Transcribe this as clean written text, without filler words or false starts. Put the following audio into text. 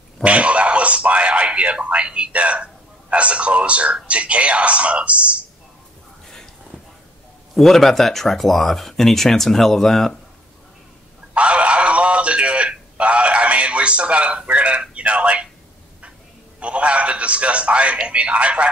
Right. So that was my idea behind Heat Death as the closer to Chaosmos. What about that track live? Any chance in hell of that? I would love to do it. I mean, we still got to, we're going to, you know, like, we'll have to discuss. I mean, I